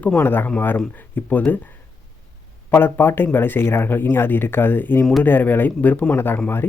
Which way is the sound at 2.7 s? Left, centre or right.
Left.